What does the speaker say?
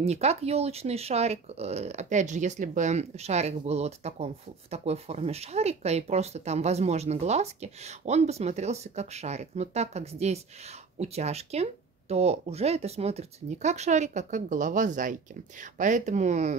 Не как елочный шарик. Опять же, если бы шарик был вот в такой форме шарика и просто там, возможно, глазки, он бы смотрелся как шарик. Но так как здесь утяжки, то уже это смотрится не как шарик, а как голова зайки. Поэтому